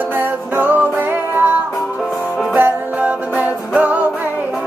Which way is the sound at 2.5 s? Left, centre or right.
Right.